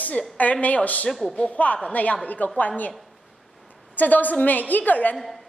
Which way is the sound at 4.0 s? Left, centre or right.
Left.